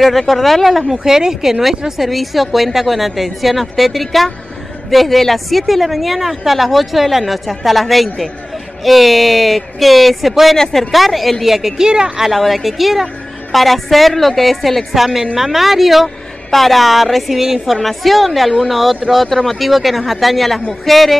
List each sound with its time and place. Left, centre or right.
0.0 s a woman's voice: centre
1.0 s speech: centre
1.9 s a woman's voice: centre
10.6 s speech: centre
10.9 s a woman's voice: centre
11.4 s speech: centre
12.3 s a woman's voice: centre
15.0 s a woman's voice: centre